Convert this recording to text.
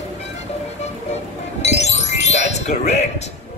That's correct.